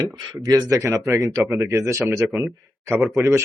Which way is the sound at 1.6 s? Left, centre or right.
Right.